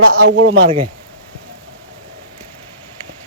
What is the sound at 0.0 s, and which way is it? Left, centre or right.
Speech, right.